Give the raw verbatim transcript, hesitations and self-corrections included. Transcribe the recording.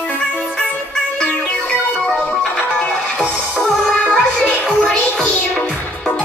У молочной у реки.